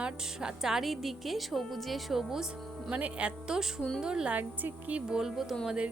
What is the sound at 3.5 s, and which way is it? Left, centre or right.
Speech, centre.